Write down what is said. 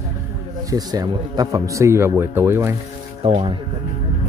Chia sẻ một tác phẩm si vào buổi tối các anh, to này.